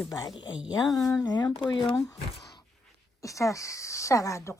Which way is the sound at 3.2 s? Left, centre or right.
Left.